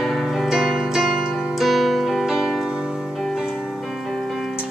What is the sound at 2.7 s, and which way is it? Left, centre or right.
Music, centre.